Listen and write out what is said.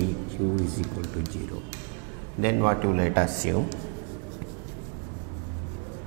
Q is equal to 0. Then what you let assume?